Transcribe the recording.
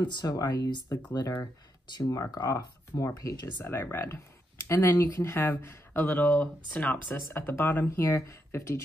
So I use the glitter to mark off more pages that I read. And then you can have a little synopsis at the bottom here, 50